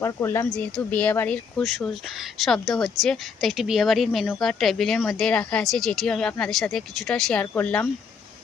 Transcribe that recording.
করলাম, যেহেতু বিয়েবাড়ির খুব শব্দ হচ্ছে, তো একটি বিয়েবাড়ির মেনু কার্ড টেবিলের মধ্যে রাখা আছে, যেটিও আমি আপনাদের সাথে কিছুটা শেয়ার করলাম।